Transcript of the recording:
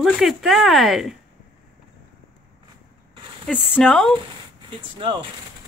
Look at that. It's snow? It's snow.